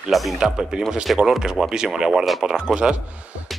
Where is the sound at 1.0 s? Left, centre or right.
Centre.